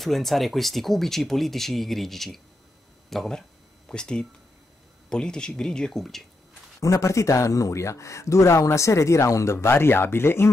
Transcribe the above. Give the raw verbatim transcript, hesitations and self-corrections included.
Influenzare questi cubici politici grigici. No, com'era? Questi politici grigi e cubici. Una partita a Nuria dura una serie di round variabile in